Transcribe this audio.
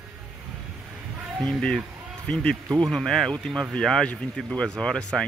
Fim de turno, né? Última viagem, 22 horas, saindo.